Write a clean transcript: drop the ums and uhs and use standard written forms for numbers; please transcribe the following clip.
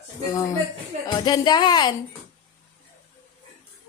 Oh, dandahan.